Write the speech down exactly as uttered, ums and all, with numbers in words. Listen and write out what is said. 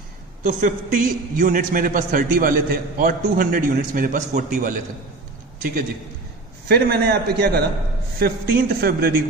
तो पचास यूनिट्स मेरे पास तीस वाले थे और दो सौ यूनिट्स मेरे पास चालीस वाले थे, ठीक है जी। फिर मैंने यहाँ पे क्या करा, फिफ्टींथ फरवरी।